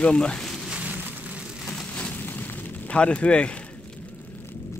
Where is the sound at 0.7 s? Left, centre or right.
Right.